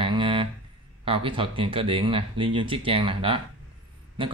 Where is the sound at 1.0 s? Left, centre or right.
Centre.